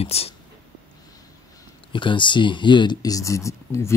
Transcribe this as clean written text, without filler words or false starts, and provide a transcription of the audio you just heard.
You can see here is the.